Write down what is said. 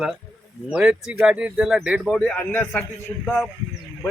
मयतची गाडी त्याला dead body आणण्यासाठी सुद्धा.